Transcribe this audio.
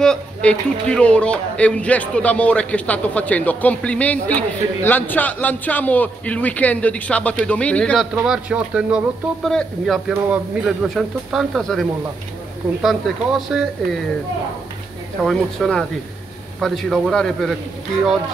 E tutti loro, è un gesto d'amore che state facendo. Complimenti, lanciamo il weekend di sabato e domenica. Venite a trovarci 8 e 9 ottobre, in via Pianova 1280, saremo là con tante cose e siamo emozionati. Fateci lavorare per chi oggi.